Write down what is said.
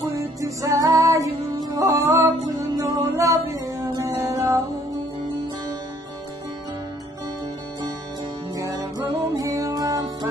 With desire, heart with no loving at all. Got a room here I'm.